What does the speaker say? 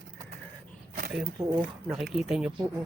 Ayun po oh, nakikita nyo po oh.